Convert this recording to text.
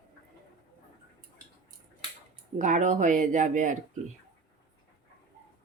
গাঢ় হয়ে যাবে আর কি।